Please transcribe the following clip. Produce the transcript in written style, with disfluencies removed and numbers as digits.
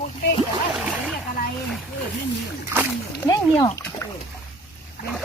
เป๊กแต่ว่าอื่นจะเรียกอะไร แม่งเหี่ยว